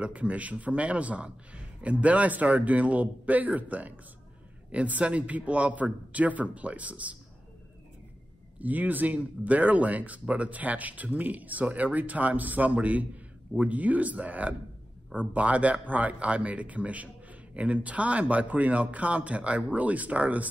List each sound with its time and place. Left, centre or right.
0.0 s speech: right
8.5 s speech: right